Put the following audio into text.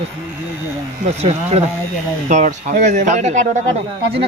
বাস, ছেড়ে দাও। ঠিক আছে, এবার এটা কাটো, এটা কাটো, কাঁচি না।